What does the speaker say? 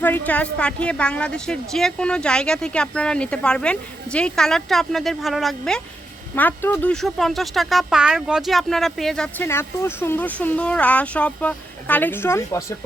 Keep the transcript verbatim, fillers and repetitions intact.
Delivery charge পাঠিয়ে বাংলাদেশের যে কোনো জায়গা থেকে আপনারা নিতে পারবেন। যেই কালারটা আপনাদের ভালো লাগবে। মাত্র দুইশো পঞ্চাশ টাকা পার গজে আপনারা পেয়ে যাচ্ছেন এত সুন্দর সুন্দর সব কালেকশন।